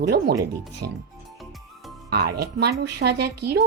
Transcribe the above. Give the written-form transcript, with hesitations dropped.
মলে দিচ্ছেন। আর এক মানুষ সাজা কী।